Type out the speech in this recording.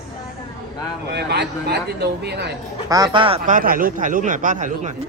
ป้า บาสบาสจินดูพี่หน่อย ป้าป้าป้าถ่ายรูปถ่ายรูปหน่อยป้าถ่ายรูปหน่อย